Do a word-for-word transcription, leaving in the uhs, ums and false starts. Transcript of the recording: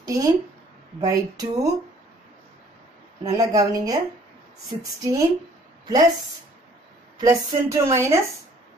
Fifteen by two, நல்லா கவனிங்க, sixteen plus plus into minus.